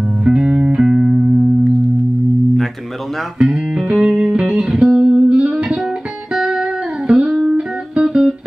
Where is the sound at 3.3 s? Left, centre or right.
Centre.